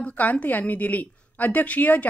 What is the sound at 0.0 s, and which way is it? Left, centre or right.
A woman's voice, left.